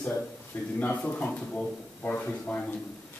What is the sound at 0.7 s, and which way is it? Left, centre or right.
Speech, left.